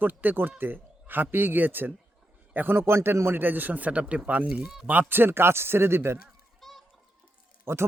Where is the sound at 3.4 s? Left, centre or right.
Right.